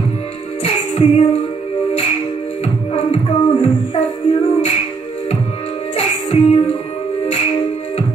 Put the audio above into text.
Just for you, I'm gonna love you. Just for you.